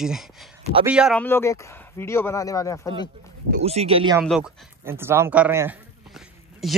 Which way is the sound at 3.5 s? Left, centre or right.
Right.